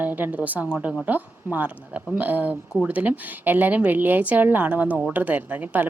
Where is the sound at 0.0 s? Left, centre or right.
Right.